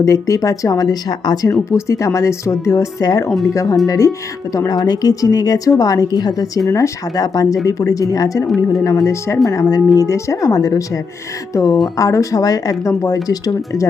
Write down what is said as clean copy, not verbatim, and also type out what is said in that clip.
দেখতেই পাচ্ছ আমাদের আছেন উপস্থিত আমাদের শ্রদ্ধেয় স্যার অম্বিকা ভান্ডারী। তো তোমরা অনেকেই চিনে গেছো বা অনেকেই হয়তো চেনো না, সাদা পাঞ্জাবি পরে যিনি আছেন উনি হলেন আমাদের স্যার, মানে আমাদের মেয়েদের স্যার, আমাদেরও স্যার। তো আরও সবাই একদম বয়োজ্যেষ্ঠ।